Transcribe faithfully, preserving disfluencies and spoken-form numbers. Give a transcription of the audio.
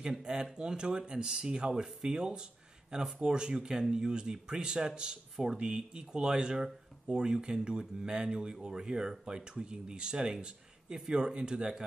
You can add onto it and see how it feels. And of course, you can use the presets for the equalizer, or you can do it manually over here by tweaking these settings if you're into that kind.